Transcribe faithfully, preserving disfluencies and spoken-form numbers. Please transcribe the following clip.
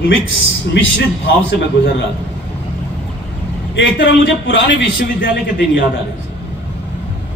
Mix मिश्रित भाव से मैं गुजर रहा था। एक तरफ मुझे पुराने विश्वविद्यालय के दिन याद आ रहे थे।